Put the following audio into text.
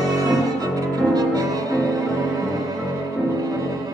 (no speech)